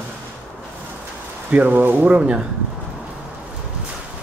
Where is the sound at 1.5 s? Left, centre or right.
Right.